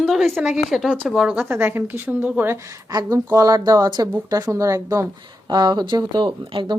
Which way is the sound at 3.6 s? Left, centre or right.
Right.